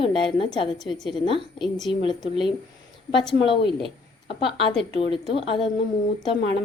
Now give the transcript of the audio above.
ഉണ്ടായിരുന്ന ചതച്ച് വെച്ചിരുന്ന ഇഞ്ചിയും വെളുത്തുള്ളിയും പച്ചമുളകും ഇല്ലേ, അപ്പോൾ അതിട്ട് കൊടുത്തു. അതൊന്ന് മൂത്ത മണം.